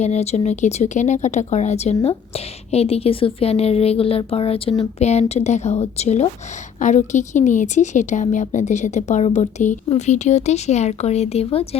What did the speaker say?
সুফিয়ানের জন্য কিছু কেনাকাটা করার জন্য। এইদিকে সুফিয়ানের রেগুলার পরার জন্য প্যান্ট দেখা হচ্ছিল। আরও কি কি নিয়েছি সেটা আমি আপনাদের সাথে পরবর্তী ভিডিওতে শেয়ার করে দেব।